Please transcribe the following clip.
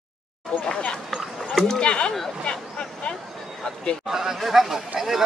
ចាក់ចាក់អត់គេ។